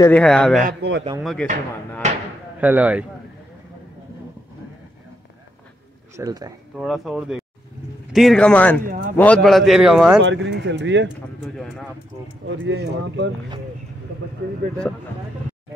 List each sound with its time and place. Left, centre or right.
0.0 s a man's voice: centre
0.7 s speech: right
1.2 s a man's voice: centre
2.0 s a sound: right
2.6 s speech: centre
6.1 s speech: centre
6.8 s a man's voice: centre
8.8 s a man's voice: right
9.1 s a man's voice: centre
10.2 s speech: right
11.4 s a man's voice: centre
12.4 s speech: right